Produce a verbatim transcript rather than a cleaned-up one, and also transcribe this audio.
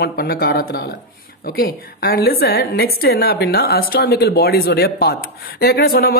பண்ண காரணத்தினால. Okay, and listen, next என்ன அப்படின்னா அஸ்ட்ரானமிக்கல் பாடிஸோடைய பாத். ஏற்கனவே சொன்ன.